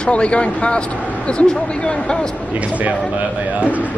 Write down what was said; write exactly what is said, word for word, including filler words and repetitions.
Trolley going past. There's a trolley going past. You can see how alert they are.